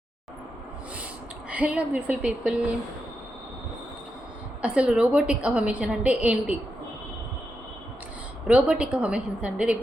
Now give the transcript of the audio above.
Hello beautiful people, అసలు robotic affirmation అంటే ఏంటి? రోబోటిక్ అఫర్మేషన్స్ అంటే.